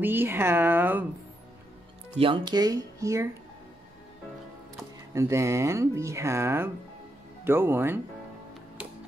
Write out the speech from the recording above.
We have Young K here. And then we have Dowon.